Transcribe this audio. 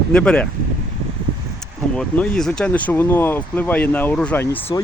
Не бере. От. Ну і звичайно, що воно впливає на урожайність сої.